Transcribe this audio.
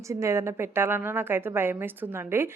ఏదైనా పెట్టాలన్నా నాకైతే భయం వేస్తుందండి.